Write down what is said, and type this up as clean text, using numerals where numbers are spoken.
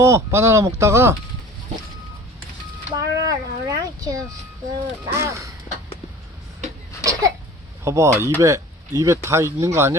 바나나 먹다가? 바나나랑 주스랑. 봐봐, 입에 다 있는 거 아니야?